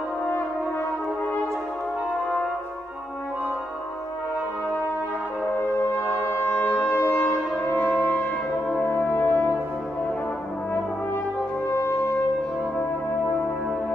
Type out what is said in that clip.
(no speech)